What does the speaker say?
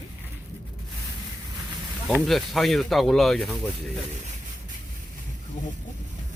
검색 상위로 딱 올라가게 한 거지. 그거 먹고?